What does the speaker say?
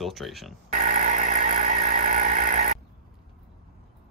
Filtration.